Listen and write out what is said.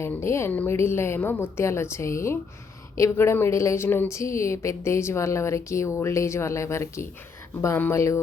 అండి. అండ్ మిడిల్లో ఏమో ముత్యాలు వచ్చాయి. ఇవి కూడా మిడిల్ ఏజ్ నుంచి పెద్ద ఏజ్ వాళ్ళ వరకు, ఓల్డ్ ఏజ్ వాళ్ళ వరకు, బామ్మలు.